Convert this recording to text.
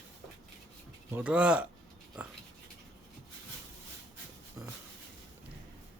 Ota.